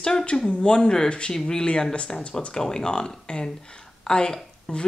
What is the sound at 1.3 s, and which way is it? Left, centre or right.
Speech, left.